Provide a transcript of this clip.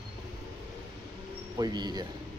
Bởi vì.